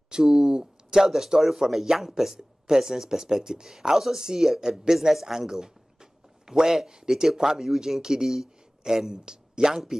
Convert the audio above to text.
To tell the story from a young person's perspective. I also see a business angle where they take Kuami Eugene, KiDi, and young people.